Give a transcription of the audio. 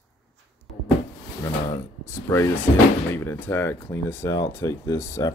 I'm gonna spray this in and leave it intact, clean this out, take this